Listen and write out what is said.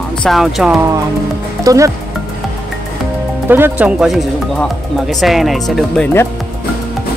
Sao cho tốt nhất trong quá trình sử dụng của họ mà cái xe này sẽ được bền nhất.